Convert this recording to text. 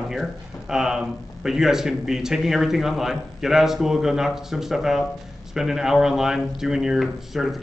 Here. But you guys can be taking everything online. Get out of school, go knock some stuff out, spend an hour online doing your certification.